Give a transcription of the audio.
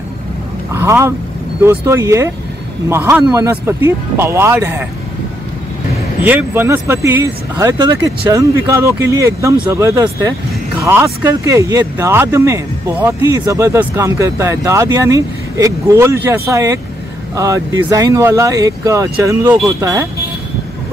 हाँ दोस्तों, ये महान वनस्पति पवाड़ है। ये वनस्पति हर तरह के चर्म विकारों के लिए एकदम ज़बरदस्त है। खास करके ये दाद में बहुत ही ज़बरदस्त काम करता है। दाद यानी एक गोल जैसा एक डिज़ाइन वाला एक चर्म रोग होता है।